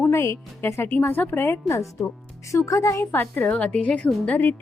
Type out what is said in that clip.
नये यासाठी माझा प्रयत्न असतो. सुखदा हे पात्र अतिशय सुंदररित्या.